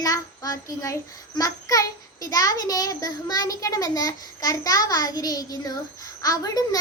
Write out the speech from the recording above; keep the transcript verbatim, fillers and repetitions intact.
വാക്യങ്ങൾ. മക്കൾ പിതാവിനെ ബഹുമാനിക്കണമെന്ന് കർത്താവ് ആഗ്രഹിക്കുന്നു. അവിടുന്ന്.